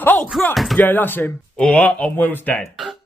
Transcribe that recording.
Oh, Christ! Yeah, that's him. All right, I'm Will's dad.